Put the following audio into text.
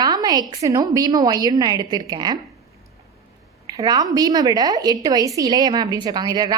ராம எக்ஸ்னும் பீம ஒய்ன்னு நான் எடுத்திருக்கேன். ராம் பீமை விட 8 வயசு இளையவன் அப்படின்னு சொல்லியிருக்காங்க. இதில்.